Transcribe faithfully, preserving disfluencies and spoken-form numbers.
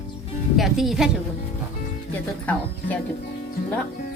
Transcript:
แก้วที่แท้ถูก เจ้าตัวเขาแก้วจุดเนาะ.